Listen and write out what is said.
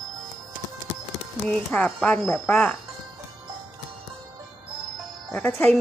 นี่ค่ะปั้นแบบว่า แล้วก็ใช้